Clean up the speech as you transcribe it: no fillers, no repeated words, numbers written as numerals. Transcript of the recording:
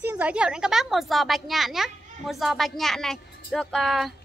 Xin giới thiệu đến các bác một giò bạch nhạn nhé. Một giò bạch nhạn này được.